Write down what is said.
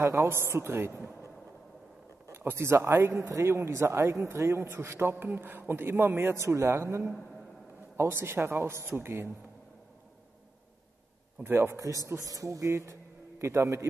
Herauszutreten. Aus dieser Eigendrehung zu stoppen und immer mehr zu lernen, aus sich herauszugehen. Und wer auf Christus zugeht, geht damit